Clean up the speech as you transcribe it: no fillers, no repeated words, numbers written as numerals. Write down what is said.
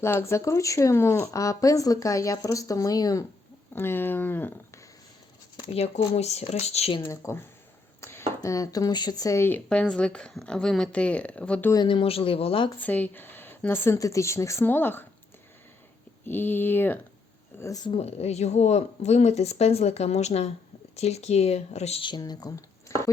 Лак закручуємо, а пензлика я просто мию в якомусь розчиннику, тому що цей пензлик вимити водою неможливо. Лак цей на синтетичних смолах, і його вимити з пензлика можна тільки розчинником.